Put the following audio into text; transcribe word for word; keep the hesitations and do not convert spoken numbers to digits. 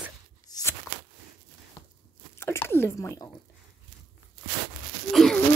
I'm just gonna live my own.